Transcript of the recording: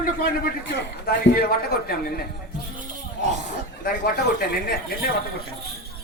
కోడిని పెట్టించు. దానికి వట్ట కొట్టాను నిన్నే. దానికి వట్ట కొట్టాను నిన్నే, నిన్నే వట్ట కొట్టాను.